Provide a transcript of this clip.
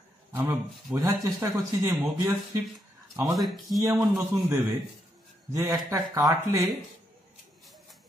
আমরা বোঝার চেষ্টা করছি যে মোবিয়াস স্ট্রিপ আমাদের কি এমন নতুন দেবে যে একটা কাটলে।